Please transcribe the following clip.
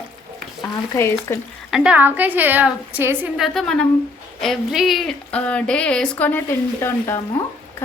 ఆవకాయ వేసుకొని, అంటే ఆవకాయ చేసిన తర్వాత మనం ఎవ్రీ డే వేసుకొనే తింటుంటాము.